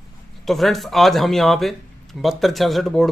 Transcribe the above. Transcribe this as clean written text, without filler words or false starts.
तो फ्रेंड्स आज हम यहाँ पे 7266 बोर्ड।